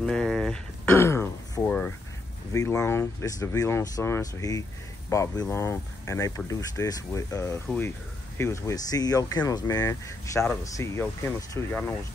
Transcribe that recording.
Man, for Vlone. This is the Vlone son, so he bought Vlone and they produced this with who he was with CEO Kennels, man. Shout out to CEO Kennels too. Y'all know what's